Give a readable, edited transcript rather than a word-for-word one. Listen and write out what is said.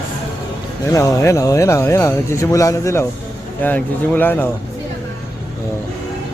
Ayan o, ayan o, ayan o, ayan o. Nagsisimula na sila oh. Ayan, nagsisimula na oh. Oh.